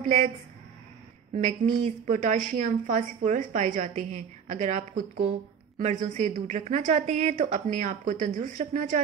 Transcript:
Complex, manganese, potassium, phosphorus पाए जाते हैं। अगर आप खुद को मर्ज़ों से दूर रखना चाहते हैं तो अपने आप को तंदुरुस्त रखना चाहते।